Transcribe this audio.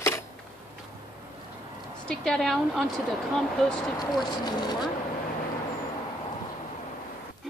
Stick that down onto the composted horse manure.